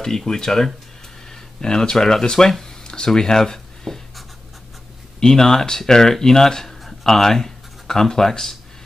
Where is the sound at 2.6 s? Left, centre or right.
Left.